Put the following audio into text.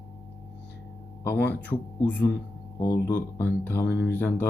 Ama çok uzun oldu. Hani tahminimizden daha